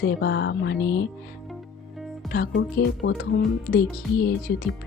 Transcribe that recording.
সেবা মানে ঠাকুরকে প্রথম দেখিয়ে যদি।